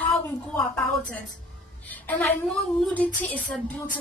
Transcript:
How we go about it. And I know nudity is a beautiful.